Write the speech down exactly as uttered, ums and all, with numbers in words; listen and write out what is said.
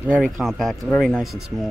Very compact, very nice and small.